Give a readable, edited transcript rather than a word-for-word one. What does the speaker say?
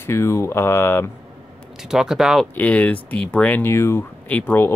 To talk about is the brand new April